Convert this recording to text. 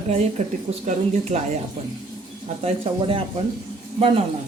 सगळा एकटी कुस्करून घेतला आहे आपण. आता याच्या वड्या आपण बनवणार.